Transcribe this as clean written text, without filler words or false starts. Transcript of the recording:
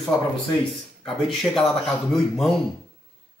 Vou falar pra vocês, acabei de chegar lá da casa do meu irmão.